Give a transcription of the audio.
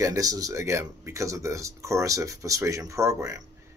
Again, this is, again, because of the coercive persuasion program.